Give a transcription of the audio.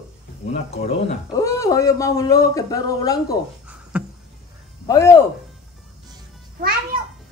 Una corona. Oye, más flojo que perro blanco. Oye.